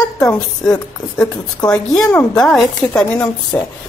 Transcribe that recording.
Там это вот с коллагеном, да, это с витамином С.